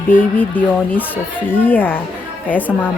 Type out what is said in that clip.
Baby Diony Sofia. Kaya sa mga